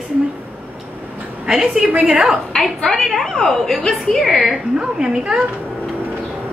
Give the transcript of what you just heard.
I didn't see you bring it out. I brought it out. It was here. No, mi amiga.